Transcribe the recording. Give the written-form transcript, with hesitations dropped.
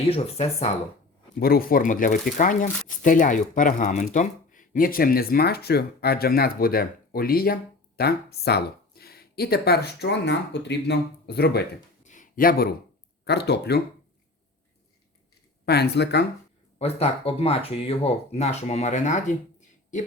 Наріжу все сало. Беру форму для випікання, стеляю пергаментом, нічим не змащую, адже в нас буде олія та сало. І тепер що нам потрібно зробити? Я беру картоплю, пензлика, ось так обмачую його в нашому маринаді і